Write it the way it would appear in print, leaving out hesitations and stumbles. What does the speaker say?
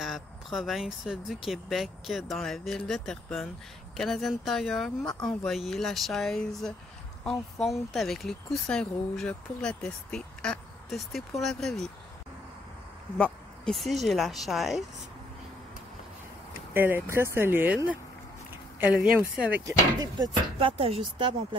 La province du Québec, dans la ville de Terrebonne. Canadian Tire m'a envoyé la chaise en fonte avec les coussins rouges pour la tester, à tester pour la vraie vie. Bon, ici j'ai la chaise. Elle est très solide. Elle vient aussi avec des petites pattes ajustables en plastique.